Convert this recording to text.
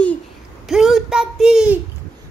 Puta.